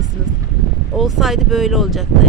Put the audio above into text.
Olsaydı böyle olacaktı.